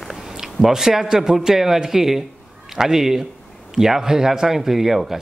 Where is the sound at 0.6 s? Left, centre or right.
Centre.